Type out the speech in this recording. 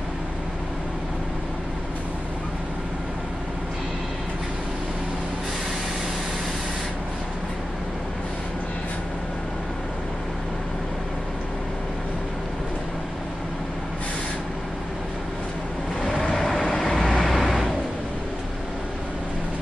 (no speech)